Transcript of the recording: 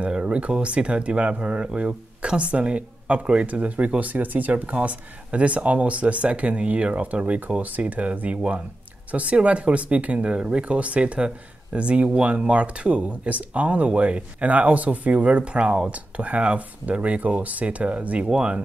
The Ricoh Theta developer will constantly upgrade the Ricoh Theta feature because this is almost the second year of the Ricoh Theta Z1. So theoretically speaking, the Ricoh Theta Z1 Mark II is on the way, and I also feel very proud to have the Ricoh Theta Z1.